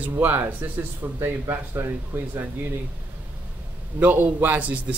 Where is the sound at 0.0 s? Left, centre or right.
Right.